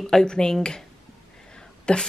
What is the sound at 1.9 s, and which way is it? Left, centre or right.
Speech, centre.